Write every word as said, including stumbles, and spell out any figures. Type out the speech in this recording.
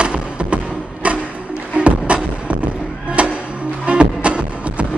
(no speech)